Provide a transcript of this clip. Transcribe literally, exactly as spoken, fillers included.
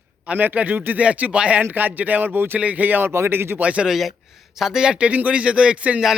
আমি একটা ডিউটিতে যাচ্ছি, বাই হ্যান্ড কাজ, যেটা আমার বউ ছেলেকে খেয়ে আমার পকেটে কিছু পয়সা রয়ে যায়। সাথে যা ট্রেডিং করি সে তো এক্সচেঞ্জ জানে।